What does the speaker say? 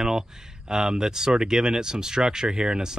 That's sort of giving it some structure here, and it's